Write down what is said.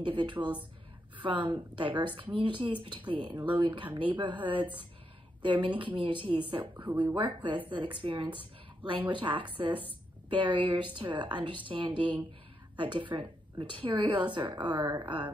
Individuals from diverse communities, particularly in low-income neighborhoods. There are many communities who we work with that experience language access, barriers to understanding different materials or